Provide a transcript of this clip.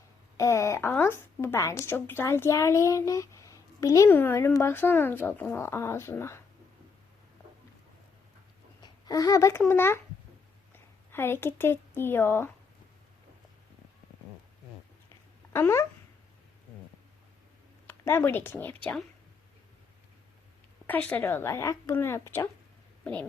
Ağız. Bu bence çok güzel. Diğerlerini bilemiyorum. Baksanıza buna ağzına. Aha, bakın buna. Hareket ediyor. Ama ben buradakini yapacağım. Kaşları olarak bunu yapacağım. Bu neymiş?